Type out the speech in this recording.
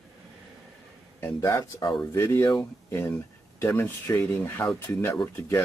And that's our video in demonstrating how to network together.